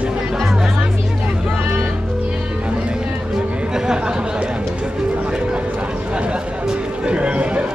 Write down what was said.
Anu ning jenenge.